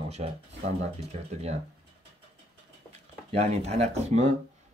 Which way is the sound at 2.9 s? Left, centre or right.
Right.